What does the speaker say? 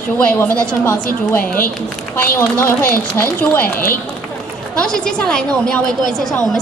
主委，我们的陈宝基主委，欢迎我们农委会陈主委。同时，接下来呢，我们要为各位介绍我们。